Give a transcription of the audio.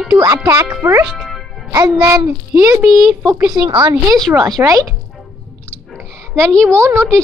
To attack first, and then he'll be focusing on his rush, right? Then he won't notice.